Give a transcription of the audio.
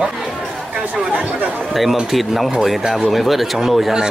Đây mâm thịt nóng hổi người ta vừa mới vớt ở trong nồi ra này.